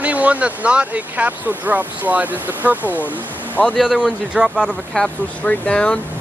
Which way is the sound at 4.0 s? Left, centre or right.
Centre.